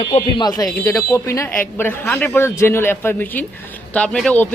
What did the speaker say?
Copy মাল থাকে, কিন্তু এটা কপি না, একবারে 100% genuine F5 machine. তো আপনি এটা।